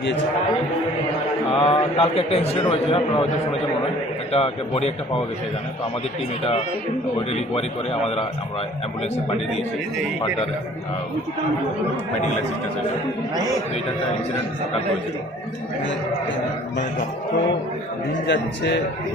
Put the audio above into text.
গিয়েছে। কালকে একটা ইনসিডেন্ট হয়েছে, আপনারা হয়তো শুনেছেন মনে হয়। একটা বডি একটা পাওয়া গেছে এখানে। তো আমাদের টিম এটা বডিটা রিকভারি করে আমরা অ্যাম্বুলেন্সে পাঠিয়ে দিয়েছি ফার্দার মেডিকেল অ্যাসিস্ট্যান্সের জন্য। তো এটা একটা ইনসিডেন্ট কালকে হয়েছিল। মানে যত দিন যাচ্ছে।